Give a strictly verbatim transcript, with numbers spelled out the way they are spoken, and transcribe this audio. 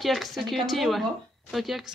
Wakiexecutiwa. Wakiex.